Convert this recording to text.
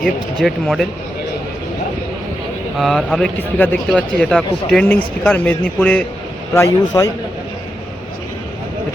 FZ model. আর আরও একটি speaker দেখতে পাচ্ছি, যেটা খুব ট্রেন্ডিং স্পিকার, মেদিনীপুরে প্রায় ইউজ হয়।